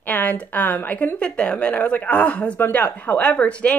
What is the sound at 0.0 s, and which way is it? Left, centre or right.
Speech, left.